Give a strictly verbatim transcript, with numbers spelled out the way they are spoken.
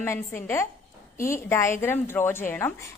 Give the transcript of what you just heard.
എലമെന്റ്സിന്റെ ഈ diagram draw ചെയ്യണം.